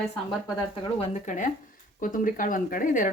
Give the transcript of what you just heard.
ಸಾಂಬಾರು ಪದಾರ್ಥಗಳು ಒಂದು ಕಡೆ, ಕೊತ್ತಂಬರಿ ಕಾಳು ಒಂದು ಕಡೆ, ಇದೆರಡು.